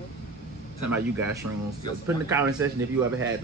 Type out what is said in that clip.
Tell me you got shrooms. Put in the comment section if you ever had.